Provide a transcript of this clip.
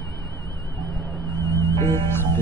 It's